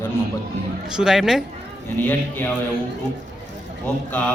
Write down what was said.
ધર્મપત્ની. શું થાય એમને? એની એટકી આવે, ઓપકા.